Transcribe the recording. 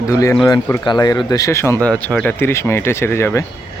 ধুলিয়া নুরাইনপুর কালাইয়ের উদ্দেশ্যে সন্ধ্যা 6টা 30 মিনিটে ছেড়ে যাবে।